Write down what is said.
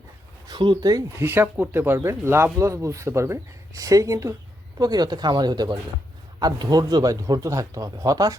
শুরুতেই হিসাব করতে পারবে, লাভ লস বুঝতে পারবে, সেই কিন্তু প্রকৃত খামারি হতে পারবে। আর ধৈর্য ভাই, ধৈর্য থাকতে হবে, হতাশ।